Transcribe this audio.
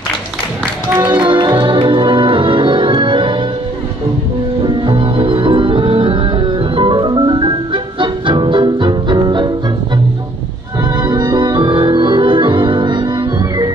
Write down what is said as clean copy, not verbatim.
(no speech)